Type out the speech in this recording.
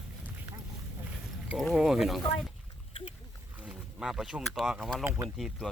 โอ้พี่น้องครับ มาประชุมต่อครับว่าลงพื้นที่ตรวจ